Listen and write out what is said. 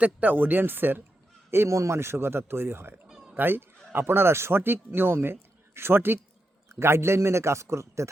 অডিয়েন্সের এই মন মানসিকতা তৈরি হয়। তাই আপনারা সঠিক নিয়মে সঠিক গাইডলাইন মেনে কাজ করতে।